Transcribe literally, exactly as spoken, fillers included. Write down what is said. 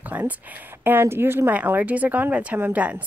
Cleansed. And usually my allergies are gone by the time I'm done.